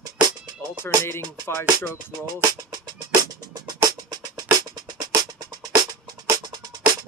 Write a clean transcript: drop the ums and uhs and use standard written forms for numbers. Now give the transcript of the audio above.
Alternating 5 strokes rolls.